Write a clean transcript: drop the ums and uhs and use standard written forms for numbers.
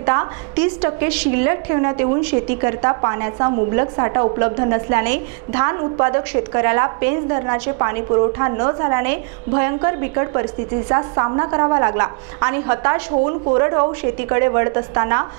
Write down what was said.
30% शिल्लक ठेवण्यात येऊन शेतीकरता पाण्याचा मुबलक साठा उपलब्ध नसल्याने धान उत्पादक शेतकऱ्याला पेंच धरणाचे पाणी पुरवठा न झाल्याने भयंकर बिकट परिस्थितीचा सामना करावा लागला आणि हताश होऊन कोरडवाहू शेतीकडे वळत असताना.